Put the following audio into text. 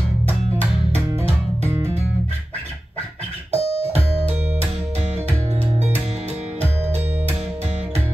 (no speech)